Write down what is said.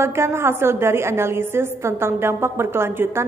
Merupakan hasil dari analisis tentang dampak berkelanjutan.